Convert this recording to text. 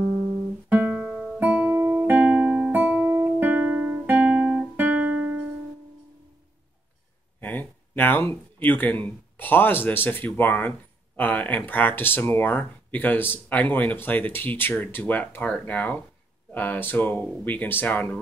Okay. Now you can pause this if you want and practice some more, because I'm going to play the teacher duet part now, so we can sound